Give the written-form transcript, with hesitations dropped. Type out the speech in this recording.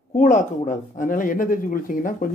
கூழாக்கக்கூடாது. அதனால் எண்ணெய் தேய்ச்சி குளிச்சிங்கன்னா கொஞ்சம்.